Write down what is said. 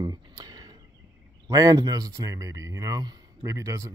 Land knows its name, maybe, you know? Maybe it doesn't.